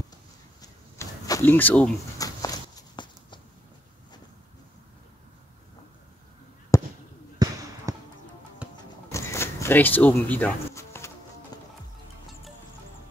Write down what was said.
Links oben. Rechts oben wieder.